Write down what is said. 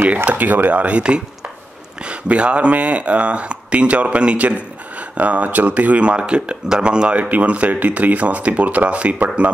8 तक की खबरें आ रही थी। बिहार में 3-4 रुपये नीचे चलती हुई मार्केट, दरभंगा 81 से 83, समस्तीपुर 83, पटना।